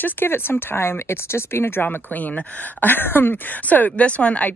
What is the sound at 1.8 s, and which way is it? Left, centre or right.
Speech, left.